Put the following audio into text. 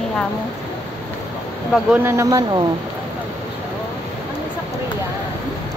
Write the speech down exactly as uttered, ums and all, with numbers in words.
Amo. Bago na naman, oh. Ano sa Korea?